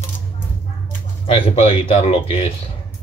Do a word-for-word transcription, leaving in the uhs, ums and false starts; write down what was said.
Para que se pueda quitar lo que es.